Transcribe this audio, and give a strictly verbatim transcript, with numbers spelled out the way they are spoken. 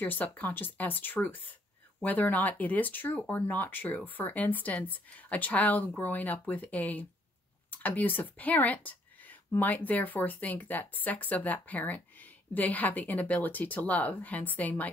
Your subconscious as truth, whether or not it is true or not true. For instance, a child growing up with a abusive parent might therefore think that sex of that parent, they have the inability to love, hence they might